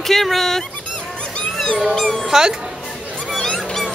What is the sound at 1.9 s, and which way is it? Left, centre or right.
Dog, centre.